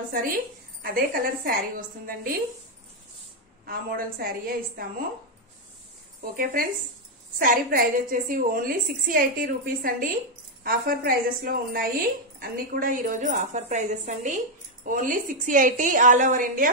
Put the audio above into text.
సరే, అదే కలర్ శారీ వస్తుందండి. ఆ మోడల్ శారీయే ఇస్తాము. Okay friends, sari price వచ్చేసి ఓన్లీ 680 రూపీస్ అండి. ఆఫర్ ప్రైజెస్ లో ఉన్నాయి అన్ని కూడా. ఈరోజు ఆఫర్ ప్రైజెస్ అండి. Only 680, all over India.